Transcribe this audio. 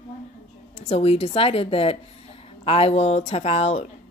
So we decided that I will tough out.